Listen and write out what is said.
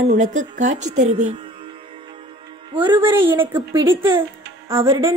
உனக்கு காட்சி தருவேன். ஒருவரை எனக்கு பிடித்து அவருடன்